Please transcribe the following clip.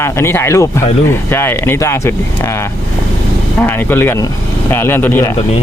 อันนี้ถ่ายรูป ถ่ายรูป ใช่ อันนี้ล่างสุด อันนี้ก็เลื่อน เลื่อนตัวนี้แหละ ตัวนี้